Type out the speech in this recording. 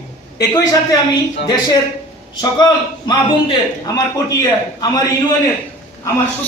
একই সাথে আমি দেশের সকল মা বোনদের, আমার পটিয়া, আমার ইউনিয়নের, আমার।